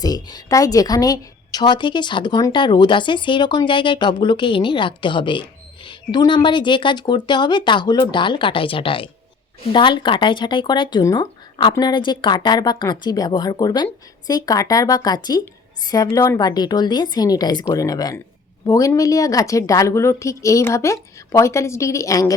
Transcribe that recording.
তাই যেখানে 6 থেকে 7 ঘন্টা রোদ আসে সেই রকম জায়গায় টবগুলোকে এনে রাখতে হবে। 2 নম্বরে যে কাজ করতে হবে তা হলো ডাল কাটাই ছাঁটাই। ডাল কাটাই ছাঁটাই করার জন্য আপনারা যে কাটার বা কাঁচি ব্যবহার করবেন সেই কাটার বা কাঁচি স্যাভলন বা ডেটল দিয়ে স্যানিটাইজ করে নেবেন। বোগেনভেলিয়া গাছের ডালগুলো ঠিক এইভাবে 45 ডিগ্রি অ্যাঙ্গেল।